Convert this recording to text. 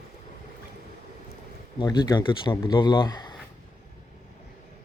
No, gigantyczna budowla.